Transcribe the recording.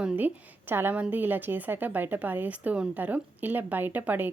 ఉంది. చాలామంది ఇలా చేశాక బయట పారేస్తూ ఉంటారు. ఇలా బయట పడే.